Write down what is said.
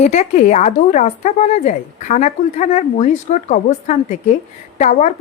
এটাকে আদৌ রাস্তা বলা যায়? খানাকুল থানার মহিষগোট কবরস্থান থেকে টাওয়ার।